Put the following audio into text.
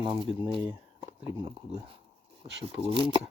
Нам від неї потрібна буде лише половинка.